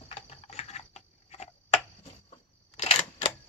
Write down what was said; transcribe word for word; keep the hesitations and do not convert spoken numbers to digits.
(no speech)